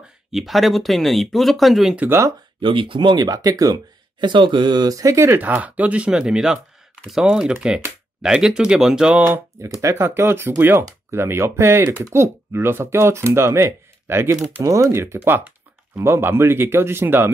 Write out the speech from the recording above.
이 팔에 붙어있는 이 뾰족한 조인트가 여기 구멍에 맞게끔 해서 그 세 개를 다 껴주시면 됩니다. 그래서 이렇게 날개 쪽에 먼저 이렇게 딸깍 껴주고요. 그 다음에 옆에 이렇게 꾹 눌러서 껴준 다음에 날개 부품은 이렇게 꽉 한번 맞물리게 껴주신 다음에.